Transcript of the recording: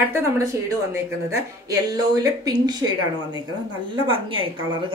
അടുത്ത നമ്മുടെ ഷെയ്ഡ് വന്നേക്കുന്നത് യെല്ലോയിലെ പിങ്ക് ഷെയ്ഡാണ് വന്നേക്കുന്നത്. നല്ല ഭംഗിയായി കളർ.